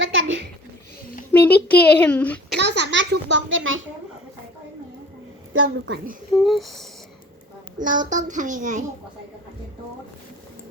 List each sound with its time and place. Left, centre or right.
0.0 s a sound: right
1.3 s a child's voice: centre
2.6 s a child's voice: right
5.6 s a child's voice: right
6.3 s a sound: centre
7.8 s a child's voice: right